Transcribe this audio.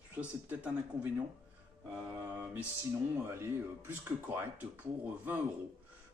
Ça, c'est peut-être un inconvénient. Mais sinon, elle est plus que correcte pour 20 euros.